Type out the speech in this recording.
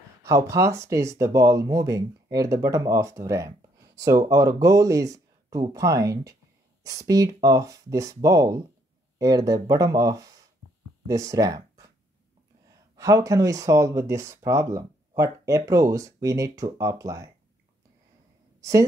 How fast is the ball moving at the bottom of the ramp? So our goal is to find speed of this ball at the bottom of this ramp. How can we solve this problem? What approach we need to apply? Since